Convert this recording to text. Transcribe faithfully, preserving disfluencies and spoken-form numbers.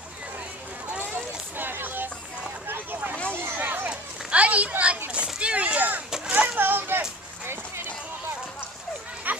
I eat like Mysterio.